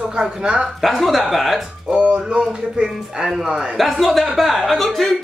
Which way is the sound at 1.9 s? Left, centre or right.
Right.